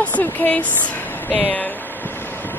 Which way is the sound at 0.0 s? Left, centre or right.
Left.